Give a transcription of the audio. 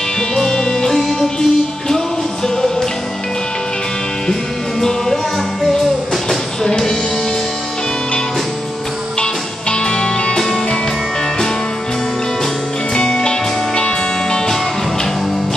Come on a little bit closer. Hear what I have to say.